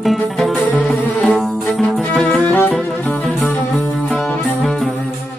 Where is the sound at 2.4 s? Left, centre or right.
Left.